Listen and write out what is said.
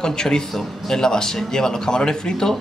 Con chorizo en la base. Lleva los camarones fritos.